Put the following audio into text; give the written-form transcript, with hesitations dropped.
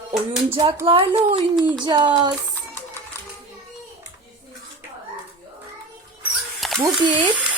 Oyuncaklarla oynayacağız. Bu bir